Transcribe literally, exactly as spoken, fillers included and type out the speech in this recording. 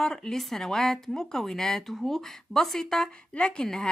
لسنوات، مكوناته بسيطة لكنها.